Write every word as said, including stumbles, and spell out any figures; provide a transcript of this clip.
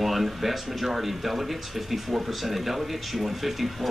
Won vast majority of delegates, fifty-four percent of delegates. She won fifty-four.